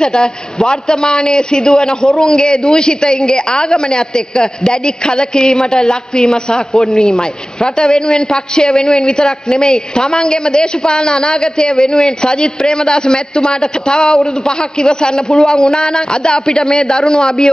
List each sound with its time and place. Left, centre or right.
0.0 s a man's voice: left
7.6 s a man's voice: centre
9.0 s a man's voice: left
15.3 s a woman's voice: centre